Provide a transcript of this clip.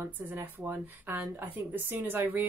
As an F1, and I think as soon as I